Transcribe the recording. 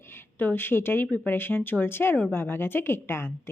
তো সেটারই প্রিপারেশান চলছে, আর ওর বাবা গেছে কেকটা আনতে।